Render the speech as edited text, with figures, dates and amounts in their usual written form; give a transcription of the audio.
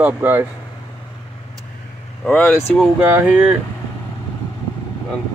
Up, guys? All right, let's see what we got here.